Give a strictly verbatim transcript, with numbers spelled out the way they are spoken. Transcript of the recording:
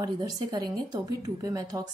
और इधर से करेंगे तो भी टू पे मेथॉक्सी।